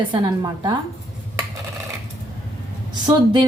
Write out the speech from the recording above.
చేశాను అనమాట. సో దీని